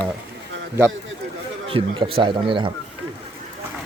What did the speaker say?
ยัด หินกับทรายตรงนี้นะครับ